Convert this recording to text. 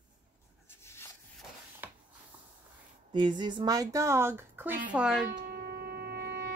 This is my dog, Clifford.